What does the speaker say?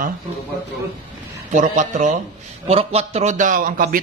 Puro 4. Puro 4? Puro 4 daw ang kabit.